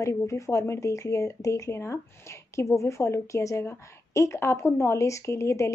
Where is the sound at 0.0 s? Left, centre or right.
Left.